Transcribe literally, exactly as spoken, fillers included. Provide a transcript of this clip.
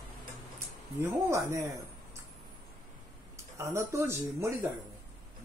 日本はね、あの当時無理だよ。